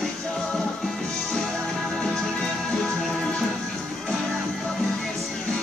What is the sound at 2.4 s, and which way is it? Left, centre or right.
Music, centre.